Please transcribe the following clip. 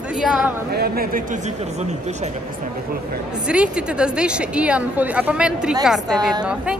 Ja. Ja, ne, daj, to je ziher za njih, daj še enkrat posnemi, da je bolj fraj. Zrihtite, da zdaj še Ian hodi, ali pa meni tri karte vedno.